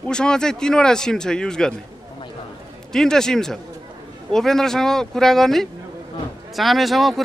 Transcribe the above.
उसँग चाहिँ 3वटा सिम छ युज गर्ने, 3टा सिम छ। उपेन्द्रसँग कुरा गर्ने, चामेसँग कुरा।